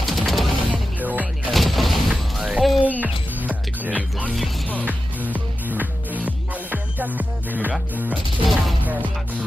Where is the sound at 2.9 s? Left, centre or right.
Right.